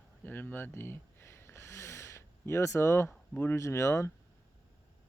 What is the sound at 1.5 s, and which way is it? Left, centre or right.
Snort, left.